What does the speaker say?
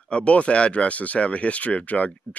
Both addresses have a history of drug